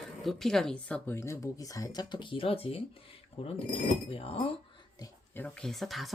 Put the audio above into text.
높이감이 있어 보이는 목이 살짝 더 길어진 그런 느낌이고요. 네, 이렇게 해서 다섯.